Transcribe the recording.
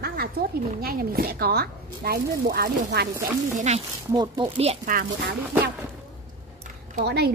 Bác là chốt thì mình nhanh là mình sẽ có. Đấy, nguyên bộ áo điều hòa thì sẽ như thế này, một bộ điện và một áo đi theo. Có đầy.